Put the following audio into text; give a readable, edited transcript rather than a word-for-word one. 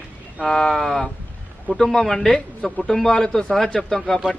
కుటుంబం అండి. సో కుటుంబాలతో సహా చెప్తాం కాబట్టి.